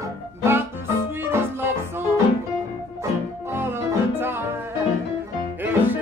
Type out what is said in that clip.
About the sweetest love songs all of the time. If she